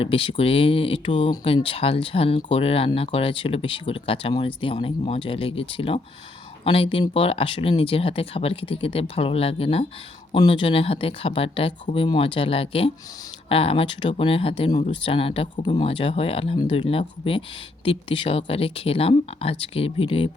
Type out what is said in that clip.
বেশি করে একটু ঝাল ঝাল করে রান্না করা ছিল, বেশি করে কাঁচামরিচ দিয়ে অনেক মজা লেগেছিল। অনেকদিন পর আসলে নিজের হাতে খাবার খেতে খেতে ভালো লাগে না, অন্যজনের হাতে খাবারটা খুবই মজা লাগে। আর আমার ছোটো বোনের হাতে নুডলস রান্নাটা খুবই মজা হয়, আলহামদুলিল্লাহ খুবই তৃপ্তি সহকারে খেলাম। আজকের ভিডিও।